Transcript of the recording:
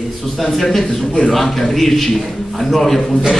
Sostanzialmente su quello anche aprirci a nuovi appuntamenti.